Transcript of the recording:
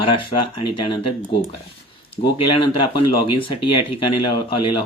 महाराष्ट्र आणि त्यानंतर गो करा. गो केल्यानंतर आपण लॉग इनसाठी या ठिकाणी आलेलो.